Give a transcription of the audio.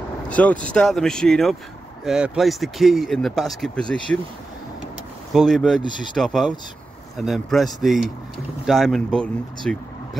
So to start the machine up, place the key in the basket position, pull the emergency stop out, and then press the diamond button to